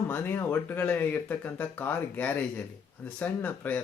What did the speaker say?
ಮನೆಯ ಒಟ್ಟುಗಳೇ ಇರ್ತಕ್ಕಂಥ ಕಾರ್ ಗ್ಯಾರೇಜಲ್ಲಿ ಒಂದು ಸಣ್ಣ ಪ್ರಯತ್ನ.